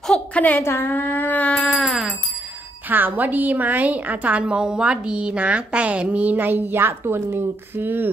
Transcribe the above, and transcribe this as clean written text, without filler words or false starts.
6 คะแนนจ้า ถามว่าดีไหม อาจารย์มองว่าดีนะ แต่มีนัยยะตัวหนึ่งคือ